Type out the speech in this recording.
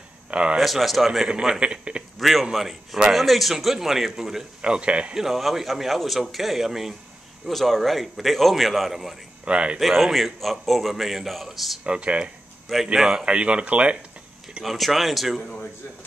All right. That's when I started making money, real money. Right. I mean, I made some good money at Buddha. Okay. You know, I mean, I was okay. I mean, it was all right, but they owe me a lot of money. Right. They owe me over $1 million. Okay. Right now. Are you going to collect? I'm trying to. They don't exist.